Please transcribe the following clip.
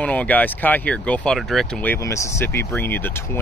Going on, guys? Kai here at Gulf Auto Direct in Waveland, Mississippi, bringing you the